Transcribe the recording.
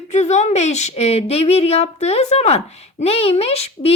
315 devir yaptığı zaman neymiş?